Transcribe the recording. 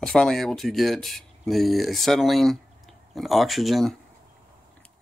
I was finally able to get the acetylene and oxygen.